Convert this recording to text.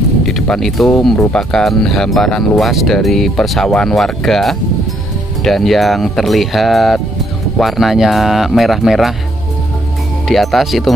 Di depan itu merupakan hamparan luas dari persawahan warga, dan yang terlihat warnanya merah-merah di atas itu.